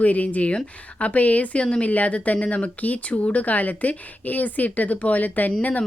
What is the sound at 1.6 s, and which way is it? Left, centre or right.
Speech, left.